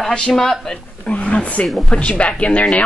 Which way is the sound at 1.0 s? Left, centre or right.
Left.